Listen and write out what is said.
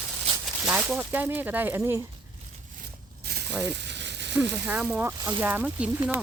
หลายกว่ายายเมย์ก็ได้ อันนี้ ข่อยไปหาหมอเอายามากินพี่น้อง